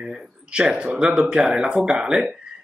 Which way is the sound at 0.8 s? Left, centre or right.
Centre.